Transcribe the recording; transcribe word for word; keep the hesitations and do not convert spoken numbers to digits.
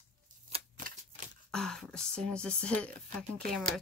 Oh, as soon as this fucking camera